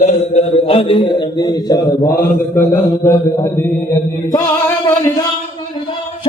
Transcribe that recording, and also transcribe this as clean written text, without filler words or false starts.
Ali Ali Shahbaz Qalandar Ali Ali. Sahib.